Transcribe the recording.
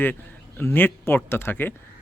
Net পটটা থাকে।